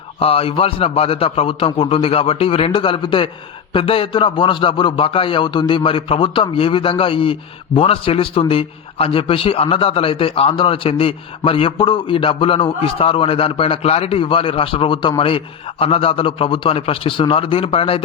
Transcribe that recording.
ఇవ్వాల్సిన బాధ్యత ప్రభుత్వంకు ఉంటుంది. కాబట్టి ఇవి రెండు కలిపితే పెద్ద ఎత్తున బోనస్ డబ్బులు బకాయి అవుతుంది. మరి ప్రభుత్వం ఏ విధంగా ఈ బోనస్ చెల్లిస్తుంది అని చెప్పేసి అన్నదాతలు అయితే ఆందోళన చెంది మరి ఎప్పుడు ఈ డబ్బులను ఇస్తారు అనే దానిపైన క్లారిటీ ఇవ్వాలి రాష్ట్ర ప్రభుత్వం అని అన్నదాతలు ప్రభుత్వాన్ని ప్రశ్నిస్తున్నారు. దీనిపైన అయితే.